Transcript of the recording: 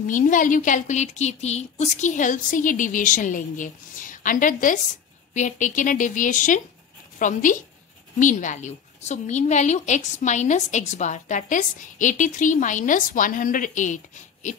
Mean value calculate की थी उसकी help से ये deviation लेंगे। Under this we had taken a deviation from the mean value. So mean value x minus x bar, that is 83 minus 108. It